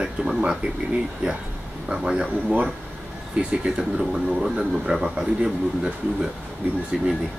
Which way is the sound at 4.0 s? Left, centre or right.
Centre.